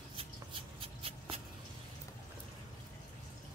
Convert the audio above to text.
(no speech)